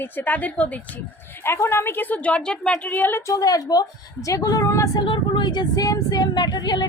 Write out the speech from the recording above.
দিচ্ছে, তাদেরকেও দিচ্ছি। এখন আমি কিছু জর্জেট ম্যাটেরিয়ালে চলে আসবো, যেগুলো রোনা সেলোয়ারগুলো এই যে সেম সেম ম্যাটেরিয়ালের।